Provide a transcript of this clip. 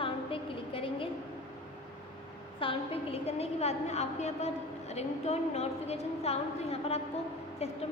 Sound पे click करेंगे। Sound पे क्लिक करने के बाद में आपको यहाँ पर ringtone notification sound, तो यहाँ पर आपको सिस्टम।